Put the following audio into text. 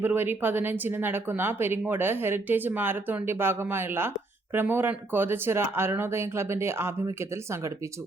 ഫെബ്രുവരി 15-ന് നടക്കുന്ന പെരിങ്ങോട് ഹെറിറ്റേജ് മാരത്തോണിന്റെ ഭാഗമായുള്ള promo run Kothachira അരുണോദയം ക്ലബിന്റെ ആഭിമുഖ്യത്തിൽ സംഘടിപ്പിച്ചു.